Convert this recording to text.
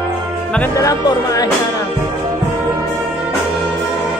Maganda lang forma, ayos na.